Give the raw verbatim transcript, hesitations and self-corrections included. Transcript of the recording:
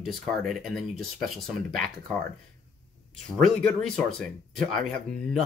Discarded, and then you just special summon back a card. It's really good resourcing. I have nothing.